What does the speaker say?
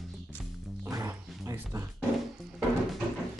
Ahí está.